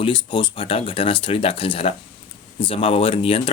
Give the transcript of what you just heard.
Police फौजफाटा घटनास्थळी दाखल झाला. जमावावर नियंत्रण.